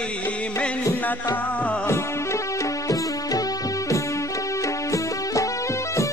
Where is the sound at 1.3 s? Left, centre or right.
Centre.